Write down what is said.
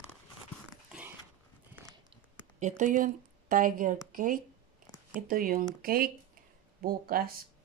Ito yung tiger cake. Ito yung cake. Bukas.